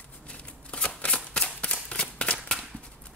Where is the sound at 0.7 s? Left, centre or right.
Left.